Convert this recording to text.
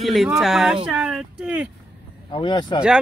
Killing time. Partiality. How we are, sir?